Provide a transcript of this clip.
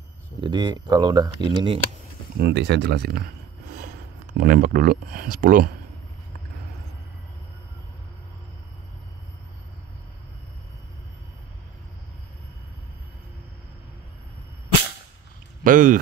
Jadi kalau udah ini nih, nanti saya jelasin lah. Mau nembak dulu 10. Beuh.